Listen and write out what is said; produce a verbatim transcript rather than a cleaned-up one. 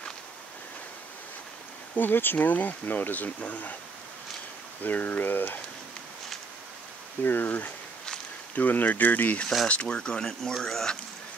Oh, that's normal. No, it isn't normal. They're, uh, they're doing their dirty, fast work on it more, uh,